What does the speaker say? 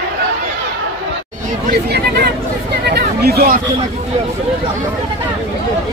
পুলিশও আসছে না, কিছু আসছে।